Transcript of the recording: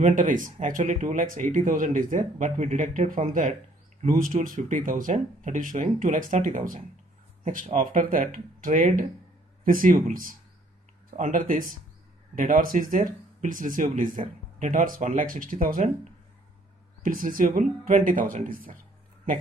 Inventories, actually 2,80,000 is there, but we deducted from that loose tools 50,000, that is showing 2,30,000. Next, after that, trade receivables. So under this, debtors is there, bills receivable is there. Debtors 1,60,000, bills receivable 20,000 is there.